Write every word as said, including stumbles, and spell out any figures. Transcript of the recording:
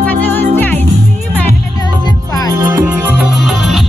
হাতে হচ্ছে আইসক্রিম আর এক হাতে হচ্ছে পান।